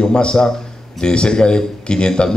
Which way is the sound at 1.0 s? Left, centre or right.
Left.